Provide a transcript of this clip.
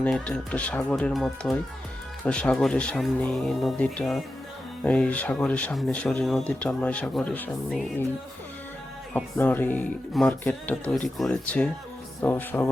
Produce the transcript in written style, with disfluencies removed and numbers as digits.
এটা একটা সাগরের মতোই। তো সাগরের সামনে নদীটা, এই সাগরের সামনে, সরি নদীটা নয়, সাগরের সামনে এই আপনার এই মার্কেটটা তৈরি করেছে। তো সবাই।